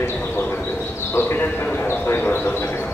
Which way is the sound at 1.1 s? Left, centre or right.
Left.